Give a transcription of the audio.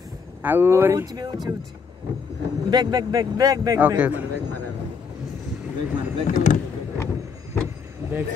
ଆଉ Back, back, back, back, back. Okay, okay.